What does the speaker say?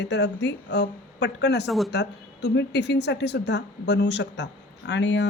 तर अगदी पटकन असं होतात. तुम्ही टिफिनसाठी सुद्धा बनवू शकता आणि.